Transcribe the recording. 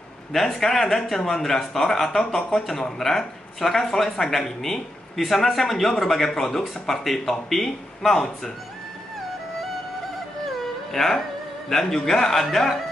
Dan sekarang ada Chen Wandra Store atau toko Chen Wandra. Silahkan follow Instagram ini. Di sana saya menjual berbagai produk seperti topi, maozi, ya, dan juga ada